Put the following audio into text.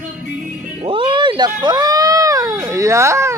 Uy, nako! Yan!